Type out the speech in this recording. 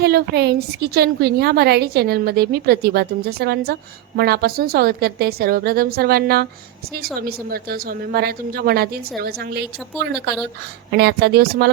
Hello friends, kitchen queen ह्या मराठी चॅनलमध्ये मी प्रतिभा तुमच्या सर्वांचं मनापासून स्वागत करते. सर्वप्रथम सर्वांना श्री स्वामी समर्थ. स्वामी महाराज तुमच्या मनातील सर्व चांगल्या इच्छा पूर्ण करत आणि आजचा दिवस तुम्हाला.